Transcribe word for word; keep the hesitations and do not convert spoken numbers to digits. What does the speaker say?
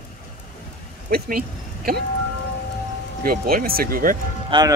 With me. Come on. Good boy, Mister Goober. I don't know.